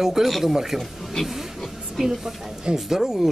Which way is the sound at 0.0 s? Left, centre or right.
Centre.